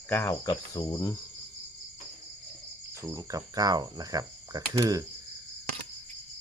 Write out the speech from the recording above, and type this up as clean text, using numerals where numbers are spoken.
9 กับ 0 0 กับ 9 นะครับ ก็คือ